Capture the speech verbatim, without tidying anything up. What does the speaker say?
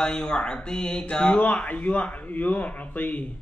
يعطيك. يع يع يعطي.